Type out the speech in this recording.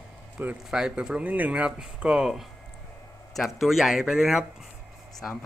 เปิดไฟเปิดพัดลมนิดหนึ่งนะครับ ก็ จัดตัวใหญ่ไปเลยนะครับ